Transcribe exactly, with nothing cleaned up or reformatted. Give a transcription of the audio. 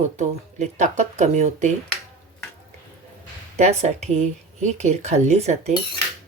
होतो, आपली ताकद कमी होते, त्यासाठी ही खीर खाल्ली जाते.